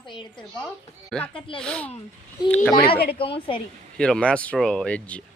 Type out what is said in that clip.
போய் எடுத்திருக்கோம். பக்கத்துல எதுவும் எடுக்கவும் சரி. Hero Maestro Edge.